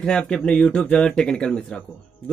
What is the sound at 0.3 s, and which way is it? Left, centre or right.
Speech, left.